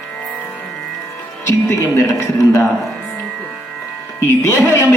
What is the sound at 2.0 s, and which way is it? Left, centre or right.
Speech, left.